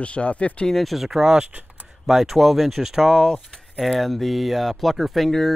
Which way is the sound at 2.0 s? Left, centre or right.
Centre.